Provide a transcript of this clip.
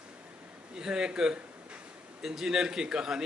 यह एक इंजीनियर की कहानी।